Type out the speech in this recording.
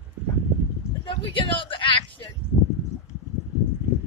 And then we get all the action.